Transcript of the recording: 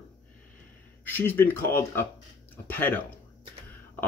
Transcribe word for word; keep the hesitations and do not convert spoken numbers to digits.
She's been called a, a pedo.